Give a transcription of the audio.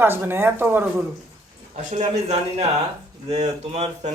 আসবে না, এত বড় গরু। আসলে আমি জানি না যে তোমার।